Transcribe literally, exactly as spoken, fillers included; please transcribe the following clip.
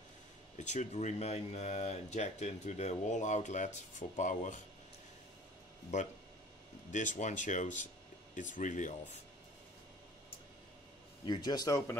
It should remain uh, jacked into the wall outlet for power, but this one shows it's really off. You just open